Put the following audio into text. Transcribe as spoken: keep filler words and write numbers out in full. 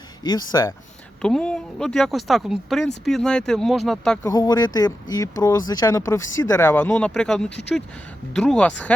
І все. Тому от якось так. В принципі, знаєте, можна так говорити і про, звичайно, про всі дерева. Ну, наприклад, ну, чуть-чуть друга схема.